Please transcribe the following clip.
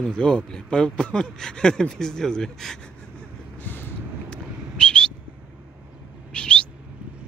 О, бля, пиздец, бля.